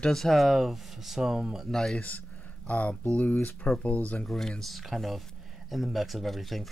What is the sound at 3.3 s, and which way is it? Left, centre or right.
Speech, centre.